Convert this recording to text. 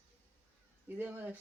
ఇదేమో.